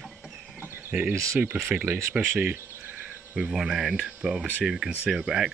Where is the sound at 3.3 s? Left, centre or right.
Centre.